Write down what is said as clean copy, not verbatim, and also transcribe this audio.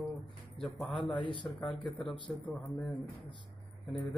जब पहल आई सरकार के तरफ से तो हमने निवेदन।